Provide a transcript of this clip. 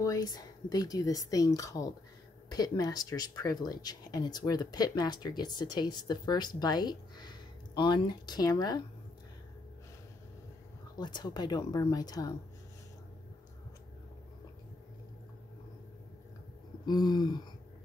Boys, they do this thing called Pitmaster's Privilege, and it's where the pitmaster gets to taste the first bite on camera. Let's hope I don't burn my tongue. Mmm.